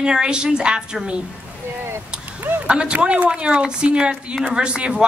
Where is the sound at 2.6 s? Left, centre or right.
Right.